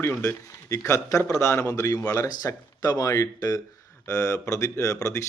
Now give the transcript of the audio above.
കൂടിയുണ്ട്. ഈ ഖത്തർ പ്രധാനമന്ത്രിയും വളരെ ശക്തമായിട്ട്.